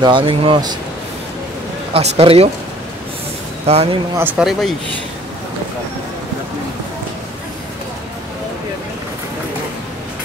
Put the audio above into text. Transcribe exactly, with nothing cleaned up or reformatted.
Daming mga askari oh. Daming mga askari bay.